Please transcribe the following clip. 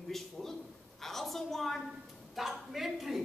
Wishful. I also want that matrix.